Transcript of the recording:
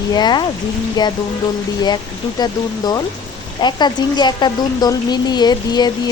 দিয়া ঝিঙ্গা দুন্দল দিয়ে দুটা দুন্দল, একটা ঝিঙ্গা একটা দুন্দল মিলিয়ে দিয়ে দিয়ে।